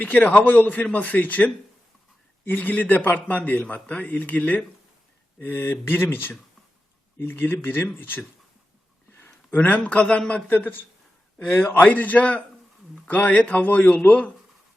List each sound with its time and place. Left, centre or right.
0.0 s a man's voice: left
5.4 s speech: left
9.6 s a man's voice: left
10.5 s speech: left
11.9 s a man's voice: left